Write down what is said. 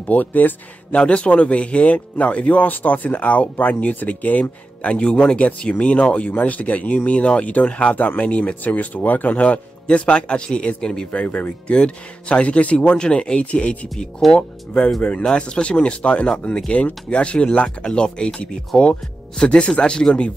Bought this. Now this one over here, now if you are starting out brand new to the game and you want to get to Yumina, or you manage to get Yumina, you don't have that many materials to work on her, this pack actually is going to be very, very good. So as you can see, 180 ATP core, very, very nice, especially when you're starting out in the game, you actually lack a lot of ATP core. So this is actually going to be